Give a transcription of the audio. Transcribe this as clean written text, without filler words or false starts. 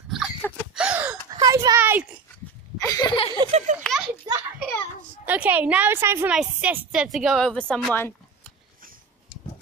High five! Okay, now it's time for my sister to go over someone.